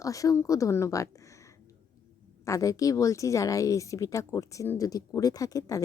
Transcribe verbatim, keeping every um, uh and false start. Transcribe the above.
অসংখ্য ধন্যবাদ। তাদেরকেই বলছি, যারা এই রেসিপিটা করছেন, যদি করে থাকে তাদের।